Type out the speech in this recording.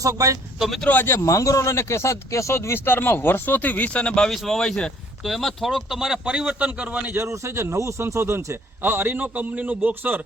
અશોકભાઈ, તો મિત્રો આજે માંગરોળ અને કેશોદ વિસ્તારમાં વર્ષોથી 20 અને 22 વવાય છે, તો એમાં થોડોક તમારે પરિવર્તન કરવાની જરૂર છે. જે નવું સંશોધન છે, આ અરીનો કંપનીનું બોક્સર.